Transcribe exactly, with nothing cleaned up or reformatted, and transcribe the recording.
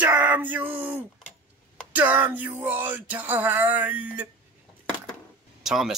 Damn you! Damn you all to hell! Thomas.